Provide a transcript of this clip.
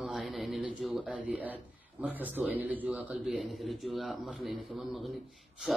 Lahaa inaa inala joogo aada iyo aad. Mar kasta oo inala joogaa, qalbiga inakala joogaa, marna inakama maqni, insha.